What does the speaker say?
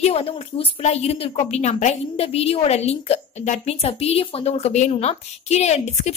Video வந்து உங்களுக்கு யூஸ்ஃபுல்லாக இருந்திருக்கும் அப்படின்னு நம்புறேன். இந்த வீடியோட link, that means PDF வந்து உங்களுக்கு வேணும்னா கீழே டிஸ்கிரிப்ஷன்.